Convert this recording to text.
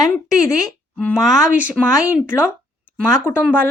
ఇలాంటిది మా ఇంట్లో మా కుటుంబాల్లో.